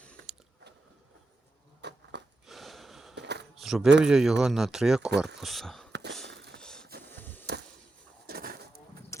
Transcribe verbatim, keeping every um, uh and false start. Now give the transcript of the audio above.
Зробив я його на три корпуса.